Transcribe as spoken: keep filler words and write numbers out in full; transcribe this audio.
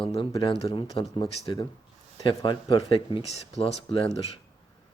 Kullandığım blenderımı tanıtmak istedim. Tefal Perfect Mix Plus Blender.